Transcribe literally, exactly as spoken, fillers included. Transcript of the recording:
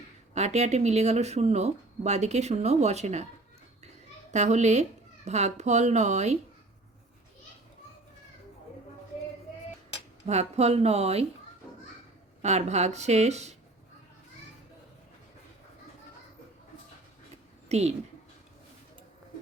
আটে আটে মিলে গেল শূন্য, বাদিকে শূন্য বসে না। তাহলে ভাগফল নয়, ভাগফল নয় আর ভাগশেষ তিন।